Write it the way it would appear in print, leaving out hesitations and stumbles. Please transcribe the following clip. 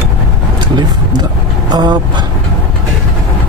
Lift the up.